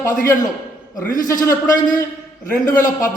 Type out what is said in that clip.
17లో. Registration ఎప్పుడైంది? 2018.